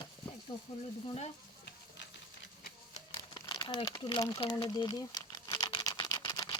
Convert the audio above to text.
একটু হলুদ গুঁড়া আর একটু লঙ্কা গুঁড়ো দিয়ে দিই।